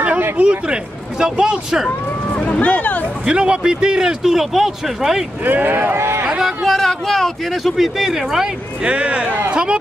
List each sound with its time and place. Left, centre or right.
0.4 s speech: right
1.9 s speech: left
3.3 s speech: centre
5.4 s speech: right
5.9 s speech: right
6.4 s speech: centre
7.7 s speech: centre
8.8 s speech: right